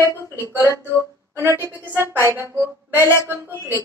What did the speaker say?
Click କରନ୍ତୁ ଓ notification ପାଇବାକୁ bail ଆଇକନକୁ click.